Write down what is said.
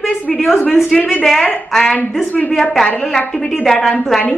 Based videos will still be there, and this will be a parallel activity that I'm planning.